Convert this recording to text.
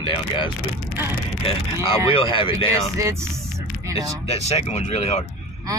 Down, guys, but I will have it down. It's, you know. That second one's really hard.